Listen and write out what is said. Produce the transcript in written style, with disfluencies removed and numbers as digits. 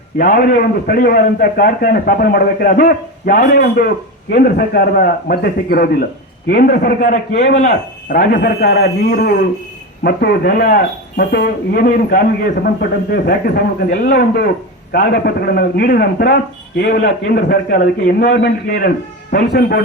ಯಾವುದೇ ಒಂದು ಸ್ಥಳೀಯವಾದಂತಹ ಕಾರ್ಖಾನೆ ಸ್ಥಾಪನೆ ಮಾಡಬೇಕಾದ್ರೆ ಅದು ಯಾವುದೇ ಒಂದು ಕೇಂದ್ರ ಸರ್ಕಾರದ ಮಧ್ಯಸ್ಥಿಕೆ ಇರೋದಿಲ್ಲ. ಕೇಂದ್ರ ಸರ್ಕಾರ ಕೇವಲ ರಾಜ್ಯ ಸರ್ಕಾರ ನೀರು ಮತ್ತು ನೆಲ ಮತ್ತು ಏನೇನು ಕಾನೂನಿಗೆ ಸಂಬಂಧಪಟ್ಟಂತೆ ಫ್ಯಾಕ್ಟರಿ ಸಂಬಂಧಪಟ್ಟಂತೆ ಎಲ್ಲ ಒಂದು ಕಾಗದ ಪತ್ರಗಳನ್ನು ನೀಡಿದ ನಂತರ ಕೇವಲ ಕೇಂದ್ರ ಸರ್ಕಾರ ಅದಕ್ಕೆ environment clearance, pollution board.